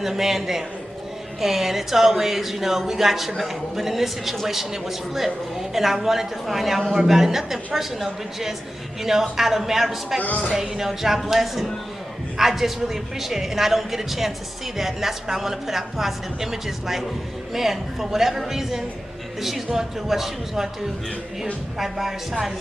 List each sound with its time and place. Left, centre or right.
0.0 s speech: centre
10.2 s speech: left
10.5 s speech: centre
21.7 s speech: centre